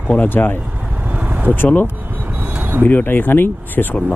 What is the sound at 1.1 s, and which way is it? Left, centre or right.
Vehicle, right.